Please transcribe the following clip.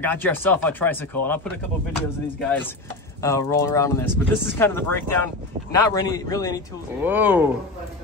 Got yourself a tricycle, and I'll put a couple videos of these guys rolling around on this. But this is kind of the breakdown. Not really any tools. Whoa.